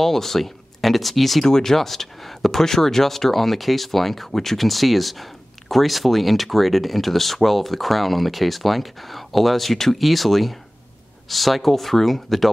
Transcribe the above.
Flawlessly, and it's easy to adjust. The pusher adjuster on the case flank, which you can see is gracefully integrated into the swell of the crown on the case flank, allows you to easily cycle through the